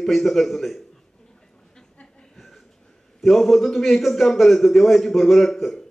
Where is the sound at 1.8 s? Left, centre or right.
Centre.